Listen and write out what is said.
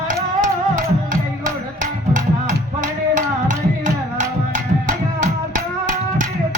கை கொடுத்தான் முருகா பழனி மாலை வேலவனே. ஐயா.